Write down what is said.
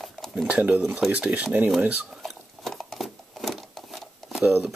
Nintendo than PlayStation anyways. So the